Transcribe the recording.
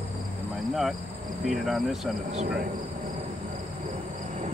And my nut and feed it on this end of the string.